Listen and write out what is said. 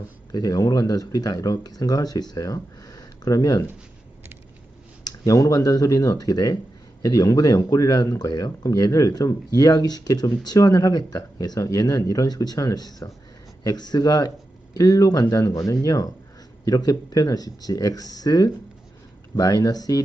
그래서 0으로 간다는 소리다. 이렇게 생각할 수 있어요. 그러면 0으로 간다는 소리는 어떻게 돼? 얘도 0분의 0꼴이라는 거예요. 그럼 얘를 좀 이해하기 쉽게 좀 치환을 하겠다. 그래서 얘는 이런 식으로 치환할 수 있어. x가 1로 간다는 거는요, 이렇게 표현할 수 있지. x 마이너스 1.